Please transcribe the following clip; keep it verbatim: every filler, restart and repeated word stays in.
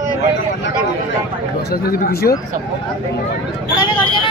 डोसा किती किशोर?